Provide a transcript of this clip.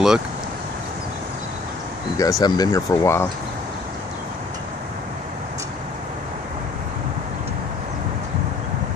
Look. You guys haven't been here for a while.